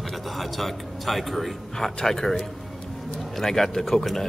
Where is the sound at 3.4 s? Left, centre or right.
Centre.